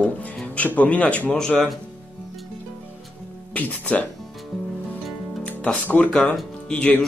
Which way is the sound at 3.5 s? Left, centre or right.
Left.